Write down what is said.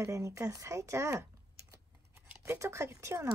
되니까 살짝 뾰족하게 튀어나와.